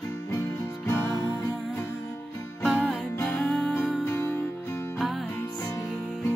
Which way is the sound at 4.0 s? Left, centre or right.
Left.